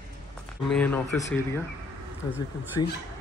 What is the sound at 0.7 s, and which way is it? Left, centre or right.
Speech, centre.